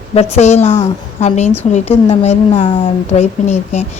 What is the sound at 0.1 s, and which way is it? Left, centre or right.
A woman's voice, left.